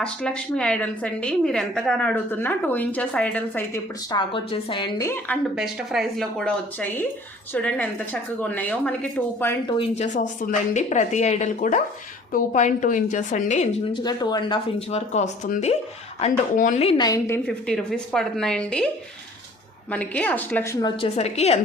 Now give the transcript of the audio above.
Ashtalakshmi idols అండి. మీరు ఎంతగానో అడుగుతున్నా 2 ఇంచెస్ ఐడల్స్ అయితే ఇప్పుడు స్టాక్ వచ్చేసాయండి. అండ్ బెస్ట్ ప్రైస్లో కూడా వచ్చాయి. చూడండి ఎంత చక్కగా ఉన్నాయో. మనకి 2.2 ఇంచెస్ వస్తుందండి. ప్రతి ఐడల్ కూడా 2.2 ఇంచెస్ అండి. ఇంచుమించుగా 2.5 ఇంచ్ వరకు వస్తుంది. And only 1950 rupees పడుతున్నాయండి. మనకి అష్టలక్ష్మిలో వచ్చేసరికి.